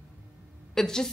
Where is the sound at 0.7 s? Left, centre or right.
Centre.